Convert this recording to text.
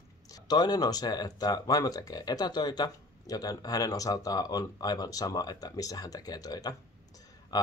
Toinen on se, että vaimo tekee etätöitä, joten hänen osaltaan on aivan sama, että missä hän tekee töitä.